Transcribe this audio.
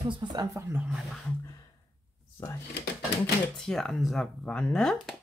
Muss man es einfach nochmal machen. So, ich denke jetzt hier an Savanne.